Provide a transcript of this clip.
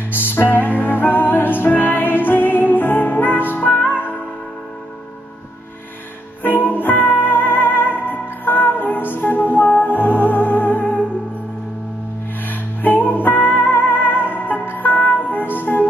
Sparrows rising in the sky. Bring back the colors and warmth. Bring back the colors and